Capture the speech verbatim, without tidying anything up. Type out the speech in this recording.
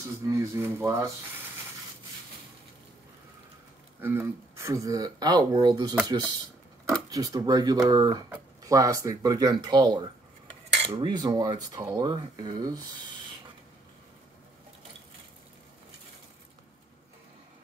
This is the museum glass. And then for the Outworld, this is just, just the regular plastic, but again, taller. The reason why it's taller is